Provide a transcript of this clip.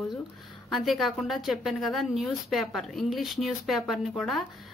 అంతేకాకుండా చెప్పాను కదా, news paper, English news పేపర్ని కూడా.